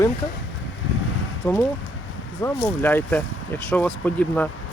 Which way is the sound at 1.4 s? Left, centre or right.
Centre.